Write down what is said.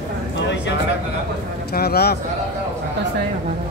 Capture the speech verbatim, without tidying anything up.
Sa harap. Tapos tayo.